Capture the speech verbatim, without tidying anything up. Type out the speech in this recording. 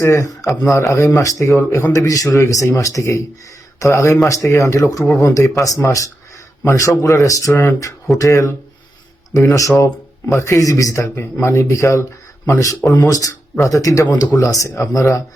আপনার আগামী মাস থেকে, এখন তো বিজি শুরু হয়ে গেছে এই মাস থেকেই, তবে আগামী মাস থেকে আনটিল অক্টোবর পর্যন্ত এই পাঁচ মাস মানে সবগুলো রেস্টুরেন্ট, হোটেল, বিভিন্ন শপ বা ক্রেজি বিজি থাকবে। মানে বিকাল মানে অলমোস্ট রাতে তিনটা পর্যন্ত খোলা আছে। আপনারা।